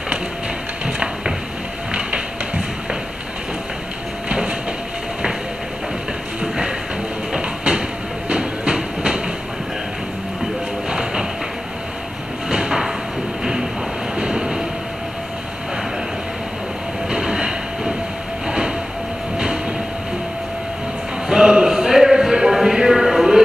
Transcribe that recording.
So the stairs that were here originally.